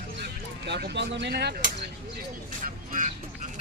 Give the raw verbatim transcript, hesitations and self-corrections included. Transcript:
จอดคูปองตรงนี้นะครับ